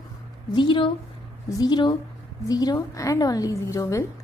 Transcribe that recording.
0 0 0 and only 0 will